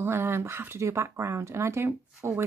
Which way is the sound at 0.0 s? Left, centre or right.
Right.